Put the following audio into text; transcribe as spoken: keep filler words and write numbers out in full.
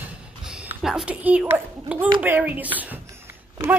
I have to eat like blueberries. My